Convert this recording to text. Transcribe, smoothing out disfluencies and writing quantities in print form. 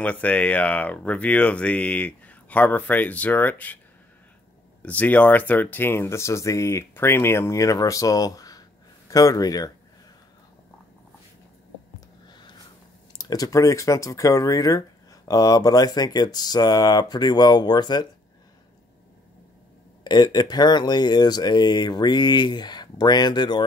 With a review of the Harbor Freight Zurich ZR13. This is the premium universal code reader. It's a pretty expensive code reader, but I think it's pretty well worth it. It apparently is a rebranded or